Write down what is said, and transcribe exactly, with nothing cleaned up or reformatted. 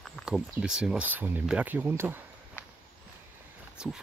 Da kommt ein bisschen was von dem Berg hier runter.